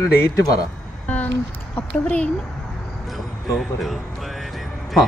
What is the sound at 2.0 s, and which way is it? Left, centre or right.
Speech, centre.